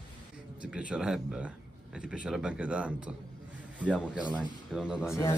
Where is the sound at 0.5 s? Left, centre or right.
Centre.